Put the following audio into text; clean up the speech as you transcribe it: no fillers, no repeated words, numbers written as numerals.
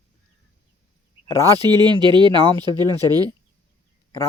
ராசியிலையும் சரி நவாம்சத்திலும் சரி.